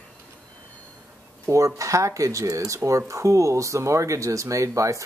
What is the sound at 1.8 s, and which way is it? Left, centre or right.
Speech, right.